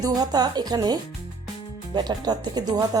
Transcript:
দু হাতা এখানে ব্যাটারটার থেকে দু হাতা।